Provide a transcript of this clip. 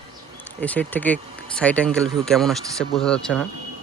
এই সাইড থেকে side angle view কেমন আসতেছে বোঝা যাচ্ছে না।